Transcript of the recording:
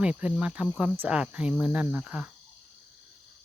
ให้เพิ่นมาทำความสะอาดให้มื้อนั้นนะคะ